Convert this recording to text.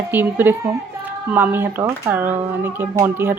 টীমটো দেখোঁ, মামীহঁতক আৰু এনেকৈ ভণ্টিহঁতক।